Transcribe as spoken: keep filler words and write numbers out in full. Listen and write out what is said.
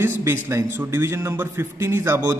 This baseline. So division number fifteen is above.